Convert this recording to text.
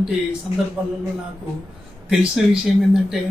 సందర్భాలలో నాకు తెలిసిన విషయం ఏంటంటే,